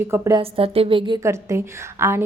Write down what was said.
कपडे असतात ते वेगळे करते आणि.